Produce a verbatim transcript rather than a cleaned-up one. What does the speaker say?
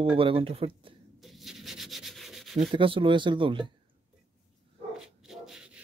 Para contrafuerte. En este caso lo voy a hacer doble.